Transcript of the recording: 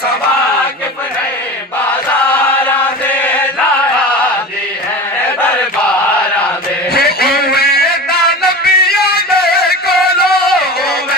واقف نہیں بازاراں دے، نہ عادی ہیں درباراں دے۔ اوویں تاں نبیاں دے کولوں، اوویں